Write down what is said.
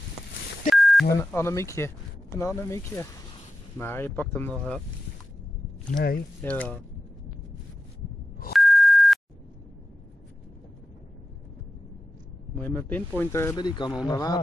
Een Annemiekje. Een Annemiekje. Maar je pakt hem nog wel. Nee. Jawel. Moet je mijn pinpointer hebben? Die kan onder water.